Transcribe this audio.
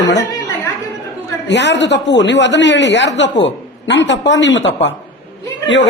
Madam. ಇಲ್ಲ, ಯಾಕೆ ಇವ್ರ ಹತ್ರ ಕೂಗಾಡ್ತೀರಿ? ಯಾರ್ದು ತಪ್ಪು? ನೀವು ಅದನ್ನ ಹೇಳಿ, ಯಾರ್ದು ತಪ್ಪು? ನಮ್ಮ ತಪ್ಪ, ನಿಮ್ಮ ತಪ್ಪ? ಇವಾಗ.